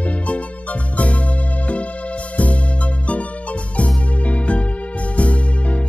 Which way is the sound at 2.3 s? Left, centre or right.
Left.